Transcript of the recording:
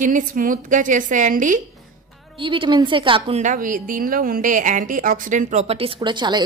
స్కిన్ని స్మూత్గా చేస్తాయండి. ఈ విటమిన్సే కాకుండా దీనిలో ఉండే anti oxidant properties కూడా చాలా.